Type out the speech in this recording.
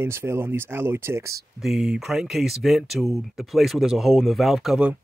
Fail on these Alloytecs. The crankcase vent tube, the place where there's a hole in the valve cover,